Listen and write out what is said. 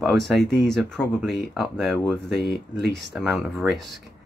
But I would say these are probably up there with the least amount of risk.